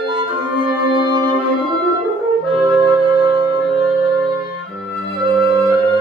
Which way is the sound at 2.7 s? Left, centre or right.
Centre.